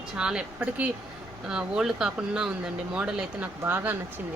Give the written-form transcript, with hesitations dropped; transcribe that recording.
చాలా ఎప్పటికీ ఓల్డ్ కాకుండా ఉందండి. మోడల్ అయితే నాకు బాగా నచ్చింది.